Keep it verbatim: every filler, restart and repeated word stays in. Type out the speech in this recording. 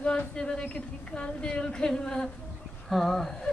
घर से मेरे के निकाल दियल गइल बा। हाँ।